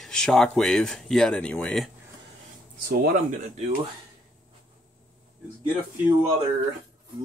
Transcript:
Shockwave yet anyway. So what I'm going to do is get a few other